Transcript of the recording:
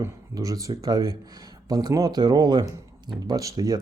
Дуже цікаві банкноти, роли. От бачите, є.